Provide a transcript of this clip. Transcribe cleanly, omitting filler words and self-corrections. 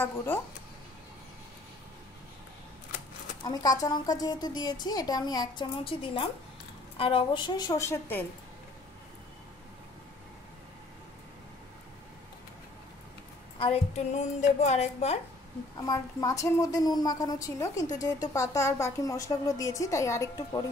গুঁড়ো। আমি কাঁচা লঙ্কা যেহেতু দিয়েছি, এটা আমি 1 চামচই দিলাম। আর অবশ্যই সর্ষের তেল। আর একটু নুন দেবো আরেকবার। আমার মাছের মধ্যে নুন মাখানো ছিল, কিন্তু যেহেতু পাতা আর বাকি মশলাগুলো দিয়েছি তাই আরেকটু পরিমাণ।